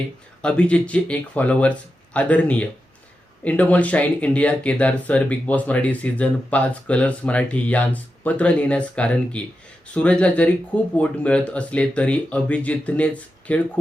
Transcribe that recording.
अभिजितचे एक फॉलोअर्स. आदरणीय Endemol Shine India, Kedar sir, Bigg Boss Marathi season 5, Colors Marathi यांस पत्र लिहिण्यास कारण की सूरजला जरी खूप वोट मिळत असले तरी अभिजितनेच खेळ खूप.